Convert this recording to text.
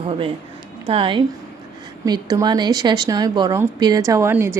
হবে। তাই মৃত্যু মানে শেষ নয়, বরং ফিরে যাওয়া নিজের।